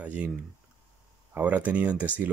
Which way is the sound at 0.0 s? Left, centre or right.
Centre.